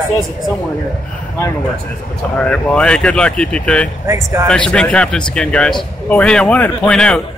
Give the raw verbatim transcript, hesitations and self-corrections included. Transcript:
Says it somewhere here. I don't know where it says it. But All right. Well, hey, good luck, E P K. Thanks, guys. Thanks for being captains again, guys. Oh, hey, I wanted to point out.